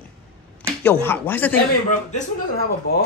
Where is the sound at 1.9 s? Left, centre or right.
Left.